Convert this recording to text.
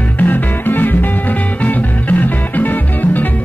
(no speech)